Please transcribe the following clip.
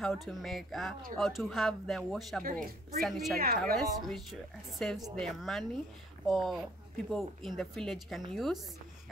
How to make or to have the washable sanitary towels, which saves their money or people in the village can use.